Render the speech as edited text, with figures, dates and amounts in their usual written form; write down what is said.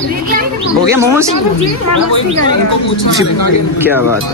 हो गया मोमोज? क्या बात।